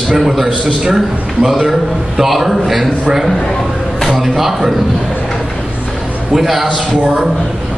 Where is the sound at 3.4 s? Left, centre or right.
Left.